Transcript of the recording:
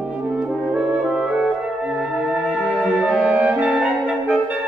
(no speech)